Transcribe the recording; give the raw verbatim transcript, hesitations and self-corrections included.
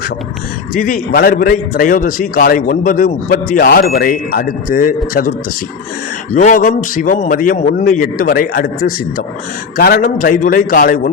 திதி வளர்பிறை திரையோதசி காலை ஒன்பது முப்பத்தி ஆறு வரை, அடுத்து சதுர்த்தசி. யோகம் சிவம் மதியம் ஒன்று எட்டு வரை, அடுத்து சித்தம். கரணம் சைதுலை காலை.